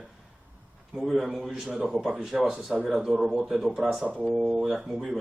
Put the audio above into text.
Mówiliśmy do chłopaki, trzeba się zabierać do roboty, do pracy, bo jak mówiłem,